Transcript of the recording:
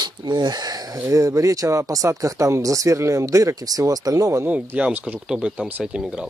Речь о посадках там, засверливанием дырок и всего остального, ну, я вам скажу, кто бы там с этим играл.